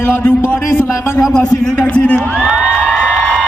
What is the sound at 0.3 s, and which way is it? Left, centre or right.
Speech, left.